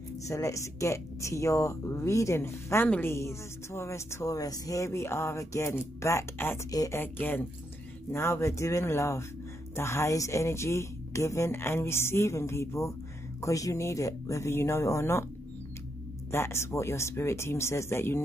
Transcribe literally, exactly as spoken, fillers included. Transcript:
So let's get to your reading, families. Taurus, Taurus, Taurus, here we are again, back at it again. Now we're doing love, the highest energy, giving and receiving, people, because you need it, whether you know it or not. That's what your spirit team says that you need.